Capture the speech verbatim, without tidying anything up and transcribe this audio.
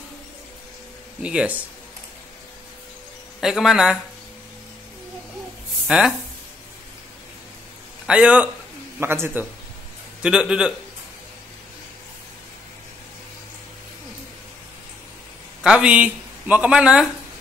Ini guys. Ayo kemana? Hah? Ayo makan situ. Duduk, duduk. Kawi, mau kemana?